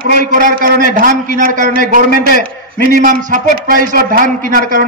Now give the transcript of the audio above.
ক্ৰয় কৰাৰ কাৰণে, ধান কিনাৰ কাৰণে গভৰ্ণমেণ্টে মিনিমাম ছাপৰ্ট প্ৰাইচত ধান কিনাৰ কাৰণে।